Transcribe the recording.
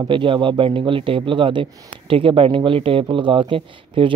पे जो है आप बाइंडिंग वाली टेप लगा दें, ठीक है। बाइंडिंग वाली टेप लगा के फिर।